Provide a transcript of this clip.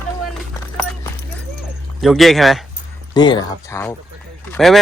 ยกเยกใช่ไหม นี่นะครับช้าง แม่แม่